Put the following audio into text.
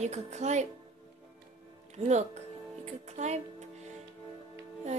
You could climb. Look, you could climb.